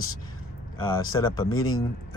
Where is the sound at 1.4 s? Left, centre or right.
Left.